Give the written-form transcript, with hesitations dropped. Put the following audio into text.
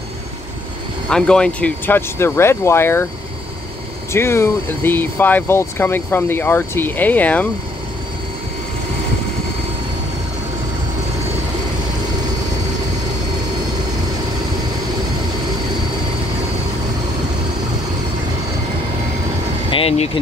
I'm going to touch the red wire to the 5 volts coming from the RTAM. And you can